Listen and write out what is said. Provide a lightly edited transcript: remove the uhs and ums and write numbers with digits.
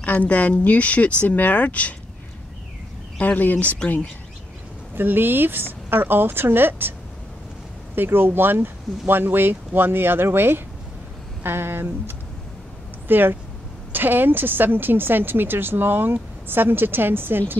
And then new shoots emerge early in spring. The leaves are alternate. They grow one one way, one the other way. They're 10 to 17 centimeters long, 7 to 10 centimeters.